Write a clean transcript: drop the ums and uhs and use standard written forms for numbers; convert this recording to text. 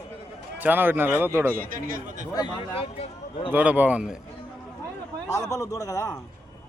చాలా పెట్టినారు కదా దూడకు. దూడ బాగుంది. పాలపల్లు దూడ కదా.